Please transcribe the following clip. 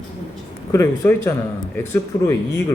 두 번째. 그래, 여기 써있잖아. X 프로의 이익을.